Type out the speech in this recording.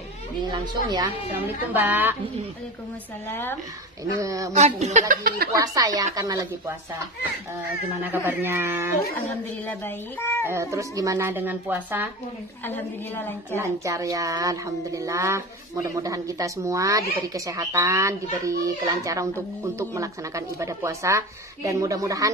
Ini langsung ya. Assalamualaikum, Mbak. Waalaikumsalam. Ini mumpung lagi puasa ya, karena lagi puasa. Gimana kabarnya? Alhamdulillah baik. Terus gimana dengan puasa? Alhamdulillah lancar. Lancar ya, alhamdulillah. Mudah-mudahan kita semua diberi kesehatan, diberi kelancaran untuk melaksanakan ibadah puasa, dan mudah-mudahan.